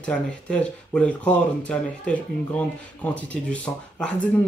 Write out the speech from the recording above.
تاعنا يحتاج ولا ال corps نتاعنا يحتاج une grande quantité de sang. راح نزيد.